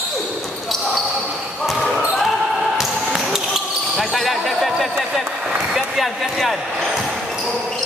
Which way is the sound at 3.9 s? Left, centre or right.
Centre.